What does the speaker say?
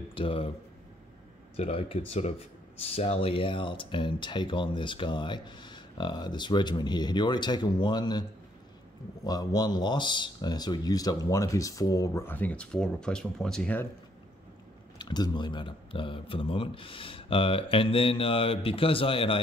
That I could sort of sally out and take on this guy, this regiment here. He'd already taken one loss, so he used up one of his four, I think it's four replacement points he had. It doesn't really matter for the moment. And then because I